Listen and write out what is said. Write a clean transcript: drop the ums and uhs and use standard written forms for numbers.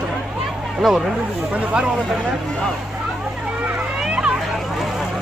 அண்ணா, ஒரு ரெண்டு கொஞ்சம் பாருங்க.